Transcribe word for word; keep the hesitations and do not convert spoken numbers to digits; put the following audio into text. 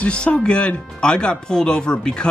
Just so good. I got pulled over because